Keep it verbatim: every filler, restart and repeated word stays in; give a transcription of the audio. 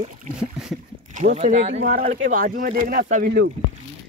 वो स्लेटी मार्बल के बाजू में देखना सभी लोग।